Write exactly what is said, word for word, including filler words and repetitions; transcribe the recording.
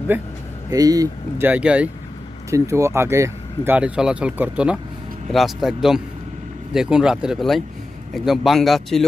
এই জায়গায় কিন্তু আগে গাড়ি চলাচল করতো না, রাস্তা একদম দেখুন রাতের বেলায় একদম ভাঙ্গা ছিল।